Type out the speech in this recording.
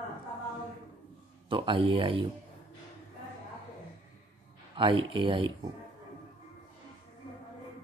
तो IAIO, IAIO।